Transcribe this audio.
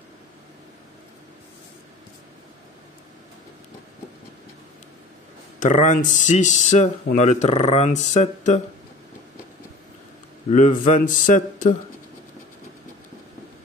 36, on a le 37, le 27.